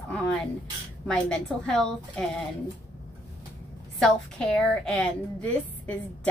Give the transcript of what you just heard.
On my mental health and self-care, and this is